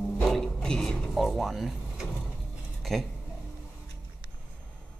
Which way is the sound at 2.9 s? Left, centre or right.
Centre.